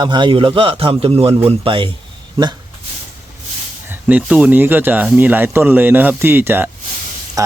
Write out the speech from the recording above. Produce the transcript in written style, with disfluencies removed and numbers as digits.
ามหาอยู่แล้วก็ทำจำนวนวนไปนะ ในตู้นี้ก็จะมีหลายต้นเลยนะครับที่จะ